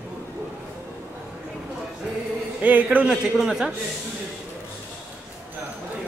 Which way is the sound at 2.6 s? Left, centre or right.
Right.